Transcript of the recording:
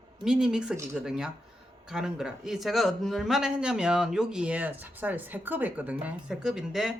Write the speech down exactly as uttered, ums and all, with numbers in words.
미니 믹서기거든요. 가는 거라. 이 제가 얼마나 했냐면 여기에 찹쌀 세 컵 했거든요. 세 컵인데.